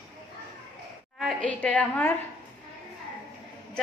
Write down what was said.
আর এইটাই আমার।